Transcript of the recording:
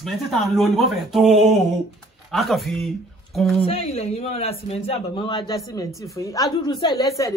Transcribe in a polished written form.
Sìmẹ́ntì tá à ń lo olùmọ̀fẹ́ tó o, a kàn fi kún. Sẹ́yìn lẹ́yìn máa ń ra sìmẹ́ntì, àbàmọ́ wá já sìmẹ́ntì fún yín. Adúrú sẹ́ẹ̀ lẹ́sẹ̀.